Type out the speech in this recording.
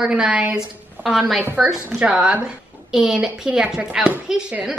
Organized on my first job in pediatric outpatient.